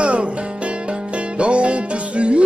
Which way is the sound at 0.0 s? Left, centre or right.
Right.